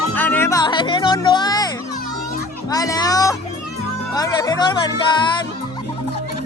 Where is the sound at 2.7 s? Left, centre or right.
Centre.